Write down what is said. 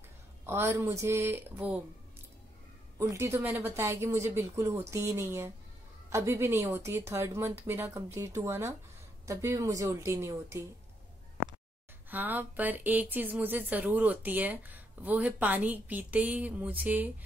और मुझे वो उल्टी तो मैंने बताया कि मुझे बिल्कुल होती ही नहीं है, अभी भी नहीं होती। थर्ड मंथ मेरा कंप्लीट हुआ ना, तभी भी मुझे उल्टी नहीं होती। हाँ, पर एक चीज मुझे जरूर होती है, वो है पानी पीते ही मुझे।